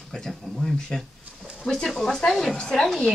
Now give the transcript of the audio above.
Пойдем умоемся. Вы стирку поставили, постирали?